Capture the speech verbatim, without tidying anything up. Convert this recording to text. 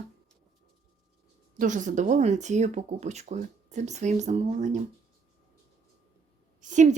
Дуже задоволена цією покупочкою, цим своїм замовленням. Всім